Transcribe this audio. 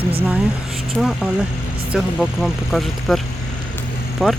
Не знаю що, але з цього боку вам покажу тепер парк.